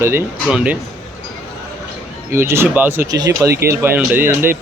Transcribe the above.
అది చూడండి, ఇవి వచ్చేసి బాక్స్ వచ్చేసి 10 కేజీల పైన ఉంటుంది. అంటే.